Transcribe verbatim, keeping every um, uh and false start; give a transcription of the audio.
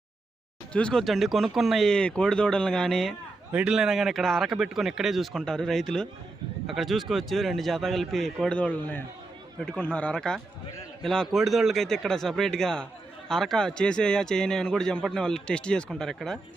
చూసుకోవచ్చండి, కొనుక్కున్న ఈ కోడి దూడలను కానీ వీటినైనా కానీ ఇక్కడ అరక పెట్టుకొని ఇక్కడే చూసుకుంటారు రైతులు. అక్కడ చూసుకోవచ్చు, రెండు జత కలిపి కోడి దూడలని పెట్టుకుంటున్నారు అరక. ఇలా కోడి దూడలకైతే ఇక్కడ సపరేట్గా అరక చేసేయా చేయని అని కూడా జంపటిని వాళ్ళు టెస్ట్ చేసుకుంటారు ఇక్కడ.